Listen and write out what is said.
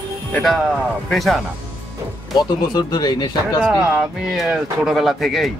এটা পেশা না। কত বছর ধরে এই নেশার কাজটি? আমি ছোটবেলা থেকেই।